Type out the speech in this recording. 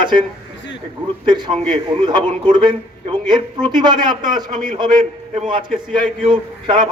আছেন, গুরুত্বের সঙ্গে অনুধাবন করবেন এবং এর প্রতিবাদে আপনারা সামিল হবেন। এবং আজকে সিআইটিইউ সারা